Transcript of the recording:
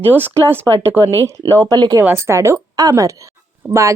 Juice glass పట్టుకొని లోపలికి వస్తాడు అమర్.